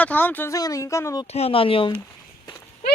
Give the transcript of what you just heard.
다음 전생에는 인간으로 태어나렴.